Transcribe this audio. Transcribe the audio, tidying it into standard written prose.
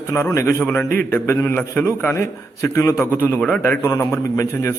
చెప్తున్నారు, నెగోషియబుల్ అండి. 78 లక్షలు, కానీ సిటీలో తగ్గుతుంది కూడా. Direct owner number మీకు మెన్షన్ చేస్తాను.